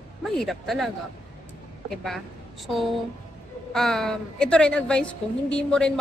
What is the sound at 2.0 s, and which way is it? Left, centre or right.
Speech, centre.